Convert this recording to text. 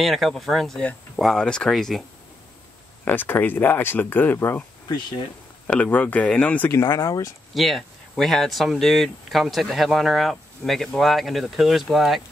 Me and a couple friends, yeah. Wow, that's crazy. That's crazy. That actually looked good, bro. Appreciate it. That looked real good. And it only took you 9 hours? Yeah. We had some dude come take the headliner out, make it black, and do the pillars black.